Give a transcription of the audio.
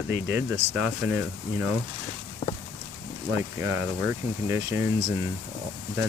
They did the stuff, and it, you know, like the working conditions, and then.